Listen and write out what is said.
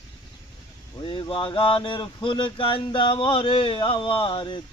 ওই বাগানের ফুল কান্দা মরে আমার।